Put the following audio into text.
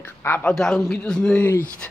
Aber darum geht es nicht.